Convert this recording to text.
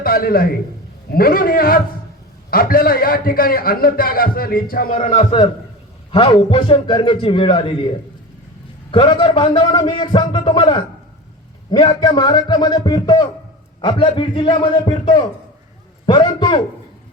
आलेलं आहे. म्हणून हे आज आपल्याला या ठिकाणी अन्नत्याग असेल, इच्छा मरण असेल, हा उपोषण करण्याची वेळ आलेली आहे. खरोखर बांधवांना मी एक सांगतो तुम्हाला, मी अख्ख्या महाराष्ट्रामध्ये फिरतो, आपल्या बीड जिल्ह्यामध्ये फिरतो, परंतु